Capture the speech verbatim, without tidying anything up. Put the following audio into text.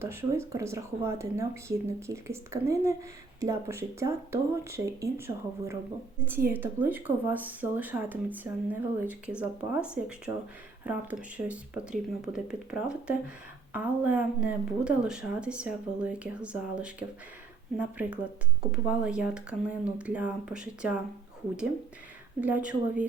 Та швидко розрахувати необхідну кількість тканини для пошиття того чи іншого виробу. За цією табличкою у вас залишатиметься невеличкий запас, якщо раптом щось потрібно буде підправити, але не буде лишатися великих залишків. Наприклад, купувала я тканину для пошиття худі для чоловіка.